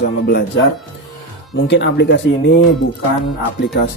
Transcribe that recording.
Belajar. Mungkin aplikasi ini bukan aplikasi